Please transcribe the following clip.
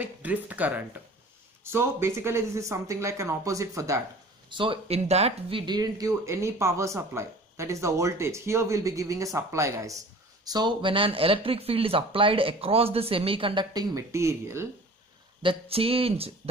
Drift current. So basically this is something like an opposite for that. So in that we didn't give any power supply, that is the voltage. Here we'll be giving a supply, guys. So when an electric field is applied across the semiconducting material, the